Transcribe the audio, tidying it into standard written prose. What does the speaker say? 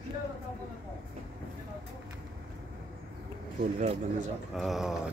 Full vert بنزا.